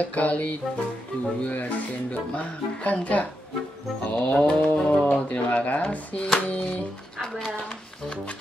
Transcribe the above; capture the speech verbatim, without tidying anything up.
Kali dua sendok makan, Kak. Oh, terima kasih. Abang.